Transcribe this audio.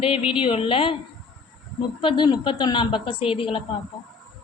இன்றைய வீடியோவில் 30, 31ஆம் பக்க செய்திகளை பார்ப்போம்.